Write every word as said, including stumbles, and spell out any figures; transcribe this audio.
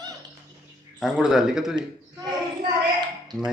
आंघोळ झाली का तुझी? नाही.